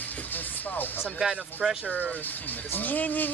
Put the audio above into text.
Some kind of pressure. Nie, nie.